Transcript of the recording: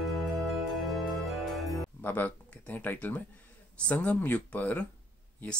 बाबा कहते हैं टाइटल में, संगम युग पर ये।